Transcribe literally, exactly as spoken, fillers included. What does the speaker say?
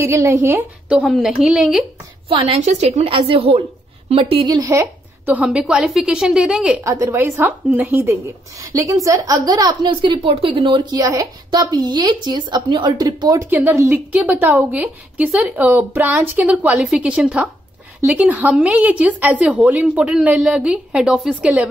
नहीं है तो हम नहीं लेंगे। Financial statement as a whole material है तो हम भी क्वालिफिकेशन दे देंगे, अदरवाइज हम नहीं देंगे। लेकिन सर अगर आपने उसकी रिपोर्ट को इग्नोर किया है तो आप ये चीज अपनी ऑडिट रिपोर्ट के अंदर लिख के बताओगे कि सर ब्रांच के अंदर क्वालिफिकेशन था, लेकिन हमें ये चीज as a whole important नहीं लगी हेड ऑफिस के लेवल।